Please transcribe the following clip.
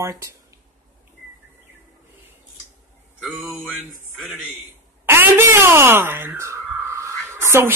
To infinity and beyond. So.